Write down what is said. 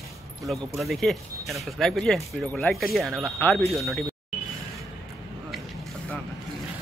Blog को पूरा देखिए, चैनल सब्सक्राइब करिए, वीडियो को लाइक करिए, आने वाला हर वीडियो नोटिफिकेशन। पता नहीं।